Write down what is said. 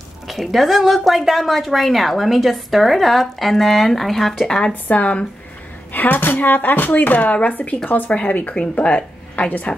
Okay, doesn't look like that much right now. Let me just stir it up, and then I have to add some half and half. Actually, the recipe calls for heavy cream, but I just have